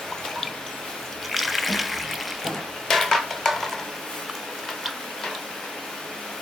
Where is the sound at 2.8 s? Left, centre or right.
Centre.